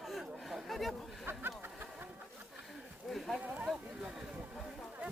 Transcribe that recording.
허리 아파.